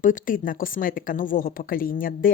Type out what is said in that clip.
Пептидна косметика нового покоління, де